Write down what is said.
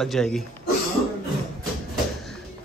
लग जाएगी।